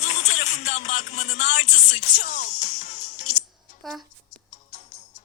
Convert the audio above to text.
Anadolu tarafından bakmanın artısı çok. Hah.